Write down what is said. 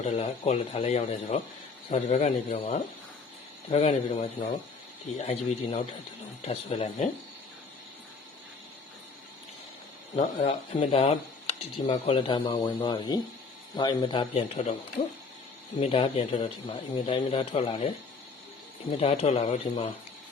Collector လည်းရောက်တယ်ဆိုတော့ဒီဘက်ကနေပြီးတော့မှကျွန်တော်ဒီ IGBT နောက်ထပ်တစ်လုံးထပ်ဆွဲလိုက်မယ်နော်အဲ့တော့ emitter ဒီမှာ collector မှာဝင်သွားပြီ။နော် emitter ပြန်ထွက်တော့ပေါ့နော်။ Emitter ပြန်ထွက်တော့ဒီမှာ emitter ထွက်လာတယ်။ Emitter ထွက်လာတော့ဒီမှာ